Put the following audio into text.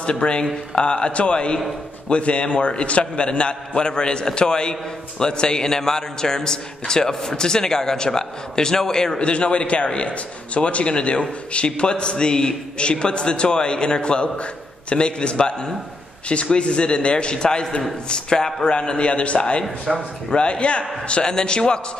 To bring a toy with him, or it's talking about a nut, whatever it is, a toy, let's say in modern terms, to synagogue on Shabbat. There's no way to carry it. So what's she going to do? She puts the toy in her cloak to make this button. She squeezes it in there. She ties the strap around on the other side. Right? Yeah. So, and then she walks.